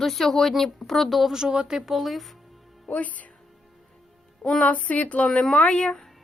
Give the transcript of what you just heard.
Сьогодні продовжувати полив. Ось у нас світла немає.